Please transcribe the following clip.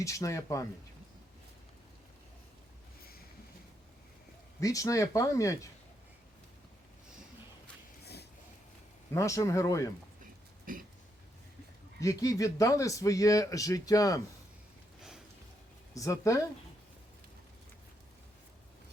Вічна пам'ять. Вічна пам'ять нашим героям, які віддали своє життя за те,